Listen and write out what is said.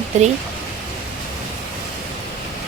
3.